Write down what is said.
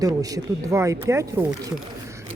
Дорожче. Тут 2 і 5 років.